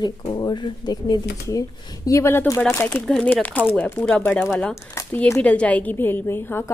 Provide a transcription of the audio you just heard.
एक और देखने दीजिए, ये वाला तो बड़ा पैकेट घर में रखा हुआ है, पूरा बड़ा वाला, तो ये भी डल जाएगी भेल में। हाँ।